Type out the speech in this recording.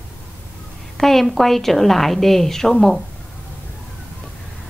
Các em quay trở lại đề số 1.